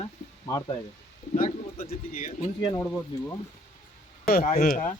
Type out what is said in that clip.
ಮಾಡ್ತಾ ಇದೆ. ಕುಂಚಿಗೆ ನೋಡ್ಬೋದು ನೀವು. ಕಾಯಿ ಸಹ.